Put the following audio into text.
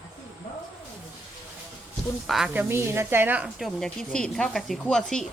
คุณปากจะมีนะใจเนาะ จ่มอยากกินซี้น เขากะสิคั่วซี้น